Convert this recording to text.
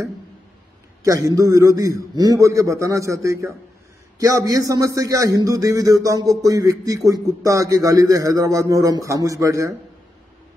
क्या हिंदू विरोधी हूं बोल के बताना चाहते हैं क्या? क्या आप ये समझते क्या हिंदू देवी देवताओं को कोई व्यक्ति, कोई कुत्ता आके गाली दे हैदराबाद में और हम खामोश बैठ जाएं?